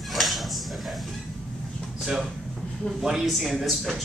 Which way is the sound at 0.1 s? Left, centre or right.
Centre.